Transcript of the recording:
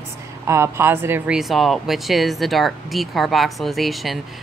Positive result, which is the decarboxylation.